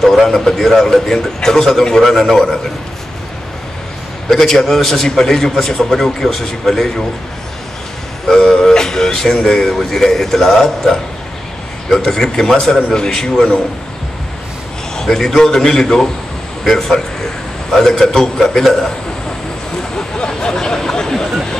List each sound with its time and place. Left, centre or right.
0.0 s speech: centre
4.3 s speech: centre
8.3 s speech: centre
15.0 s speech: centre
16.6 s a man's voice: centre
20.2 s a sound: left